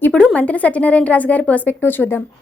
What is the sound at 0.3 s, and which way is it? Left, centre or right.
A woman's voice, left.